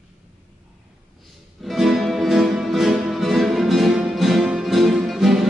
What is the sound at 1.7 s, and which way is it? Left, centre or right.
Music, centre.